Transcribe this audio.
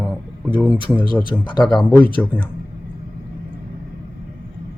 우중충해서 지금 바다가 안 보이죠, 그냥.